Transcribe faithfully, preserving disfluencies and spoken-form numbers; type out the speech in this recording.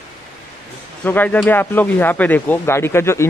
So guys अभी आप लोग यहाँ पे देखो गाड़ी का जो।